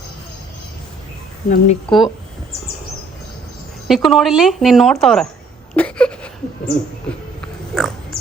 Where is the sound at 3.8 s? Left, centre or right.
Centre.